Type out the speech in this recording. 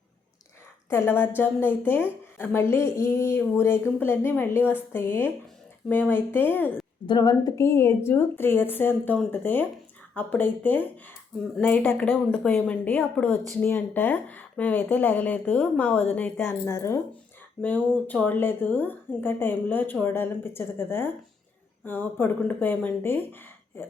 తెల్లవారుజామున అయితే మళ్ళీ ఈ ఊరేగింపులన్నీ మళ్ళీ వస్తాయి. మేమైతే ధ్రువంత్కి ఏజ్ 3 ఇయర్స్ ఎంతో ఉంటుంది. అప్పుడైతే నైట్ అక్కడే ఉండిపోయామండి. అప్పుడు వచ్చినాయి అంట. మేమైతే లెగలేదు. మా వదిన అయితే అన్నారు. మేము చూడలేదు, ఇంకా టైంలో చూడాలనిపించదు కదా, పడుకుండిపోయామండి.